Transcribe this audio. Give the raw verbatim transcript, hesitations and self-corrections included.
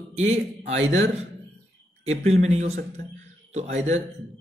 ये आइदर अप्रैल में नहीं हो सकता, तो आइदर।